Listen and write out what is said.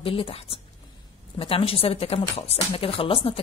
باللي تحت، ما تعملش حساب التكامل خالص. إحنا كده خلصنا.